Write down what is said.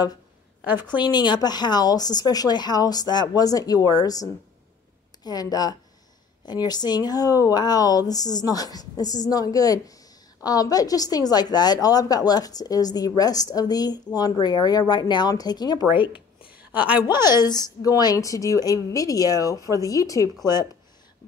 Of cleaning up a house, especially a house that wasn't yours, and you're seeing, oh wow, this is not good. But just things like that. All I've got left is the rest of the laundry area. Right now, I'm taking a break. I was going to do a video for the YouTube clip,